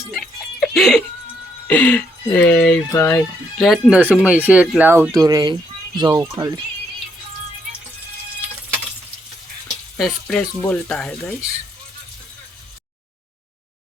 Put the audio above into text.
એ ભાઈ, રાતનો સમય છે એટલે આવતું રહે. જવું ખાલી. એક્સપ્રેસ બોલતા હે ગાઈસ.